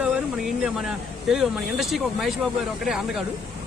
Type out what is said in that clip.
గారు మన ఇండియా, మన తెలుగు, మన ఇండస్ట్రీకి ఒక మహేష్ బాబు గారు ఒకటే అందగాడు.